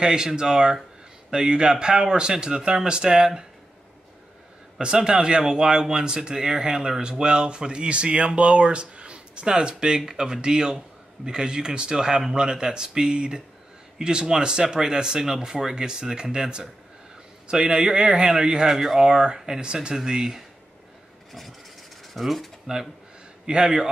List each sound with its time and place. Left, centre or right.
0.0 s speech: centre
4.7 s speech: centre
18.7 s speech: centre
18.9 s speech: centre
21.3 s vehicle: centre
22.0 s speech: centre
23.4 s speech: centre